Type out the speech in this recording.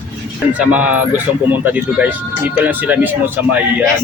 Sa mga gustong pumunta dito guys, dito lang sila mismo sa may